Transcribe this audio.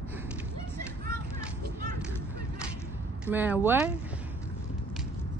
Man, what?